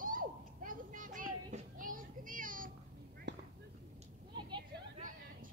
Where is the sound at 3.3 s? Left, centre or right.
Right.